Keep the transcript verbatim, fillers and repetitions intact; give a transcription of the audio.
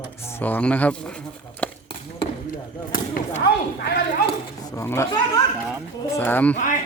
สองนะครับ สองละ สาม